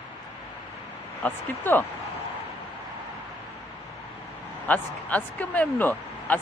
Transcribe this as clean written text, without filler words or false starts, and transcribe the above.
Askito. Aska memnu.